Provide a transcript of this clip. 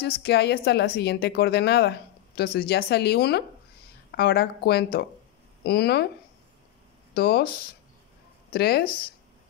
Que hay hasta la siguiente coordenada. Entonces ya salí uno, ahora cuento 1, 2, 3,